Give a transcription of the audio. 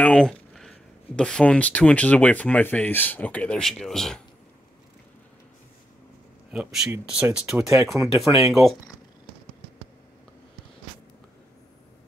Now the phone's 2 inches away from my face. Okay, there she goes. Oh, she decides to attack from a different angle.